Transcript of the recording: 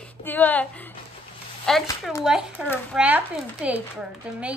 Do a extra layer of wrapping paper to make.